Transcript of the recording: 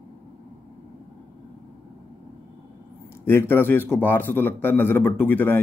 एक तरह से इसको बाहर से तो लगता है नज़र बट्टू की तरह है।